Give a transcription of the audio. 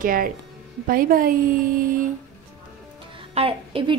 Care, bye bye. আর এই।